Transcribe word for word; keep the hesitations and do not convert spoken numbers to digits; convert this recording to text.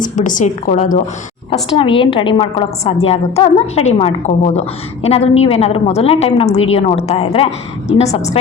ಬಿಡಿಸಿ ಇಟ್ಕೊಳ್ಳೋದು. ಫಸ್ಟ್ ನಾವು ಏನು ರೆಡಿ ಮಾಡ್ಕೊಳ್ಳೋಕೆ ಸಾಧ್ಯ ಆಗುತ್ತೋ ಅದನ್ನ ರೆಡಿ ಮಾಡ್ಕೋಬೋದು. ಏನಾದರೂ ನೀವೇನಾದರೂ ಮೊದಲನೇ ಟೈಮ್ ನಮ್ಮ ವೀಡಿಯೋ ನೋಡ್ತಾ ಇದ್ದರೆ, ಇನ್ನೂ ಸಬ್ಸ್ಕ್ರೈಬ್.